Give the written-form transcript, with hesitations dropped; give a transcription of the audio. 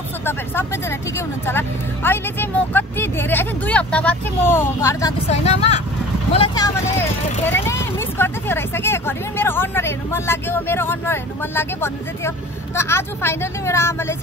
सो तपाईँहरू सबैजना ठिकै हुनुहुन्छ होला। अहिले चाहिँ म कति धेरै, I think 2 हप्ता बाद चाहिँ म घर जाँदैछु होइन आमा। मलाई चाहिँ आमाले धेरै नै मिस गर्दै थियो रहेछ कि, घरि मेरो अनुहार हेर्नु मन लाग्यो, मेरो अनुहार हेर्नु मन लाग्यो भन्नुहुँदै थियो। त आज फाइनली मेरो आमाले।